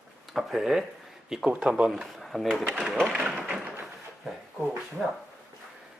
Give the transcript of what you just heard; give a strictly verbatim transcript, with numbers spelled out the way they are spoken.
앞에 입구부터 한번 안내해 드릴게요. 네, 입구 보시면.